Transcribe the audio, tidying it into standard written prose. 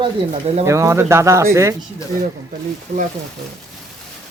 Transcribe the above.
এবং আমাদের দাদা আছে। এইরকম তাহলে খোলা সমস্যা হবে।